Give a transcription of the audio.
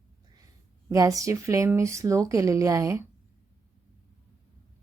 गॅसची फ्लेम मी स्लो केलेली आहे.